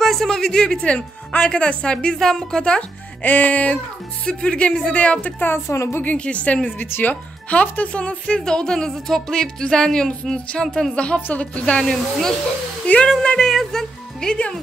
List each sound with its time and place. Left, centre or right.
0.0 s speech: centre
3.2 s music: left
4.3 s speech: centre
5.7 s a woman's voice: left
6.0 s speech: left
6.8 s music: left
7.4 s speech: left; by 11.1 s centre
11.1 s speech: left
11.8 s speech: centre
12.9 s speech: left
13.2 s speech: centre
13.5 s speech: centre